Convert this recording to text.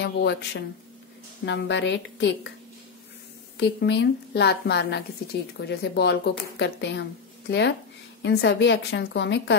हैं वो action. Number 8 kick. Kick mean लात मारना किसी चीज को, जैसे बॉल को किक करते हैं हम। क्लियर? इन सभी एक्शंस को हमें।